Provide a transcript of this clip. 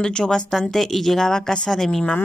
Yo bastante y llegaba a casa de mi mamá.